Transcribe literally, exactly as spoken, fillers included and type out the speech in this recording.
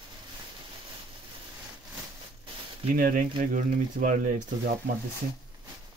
Yine renk ve görünüm itibariyle ekstazi hap maddesi.